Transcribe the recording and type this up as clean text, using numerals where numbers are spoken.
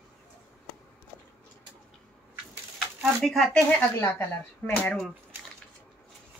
अब दिखाते हैं अगला कलर, मैरून।